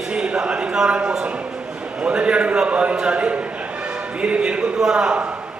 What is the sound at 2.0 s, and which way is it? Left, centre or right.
A man's voice, centre.